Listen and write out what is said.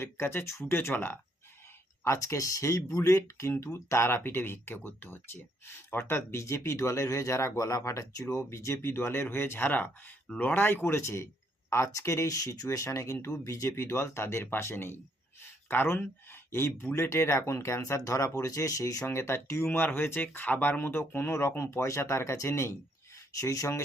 কাছে ছুটে চলা, আজকে সেই বুলেট কিন্তু তারাপীঠে ভিক্ষে করতে হচ্ছে। অর্থাৎ বিজেপি দলের হয়ে যারা গলা ফাটাচ্ছিল, বিজেপি দলের হয়ে যারা লড়াই করেছে, আজকের এই সিচুয়েশানে কিন্তু বিজেপি দল তাদের পাশে নেই। কারণ এই বুলেটের এখন ক্যান্সার ধরা পড়েছে, সেই সঙ্গে তার টিউমার হয়েছে, খাবার মতো কোনো রকম পয়সা তার কাছে নেই, সেই সঙ্গে।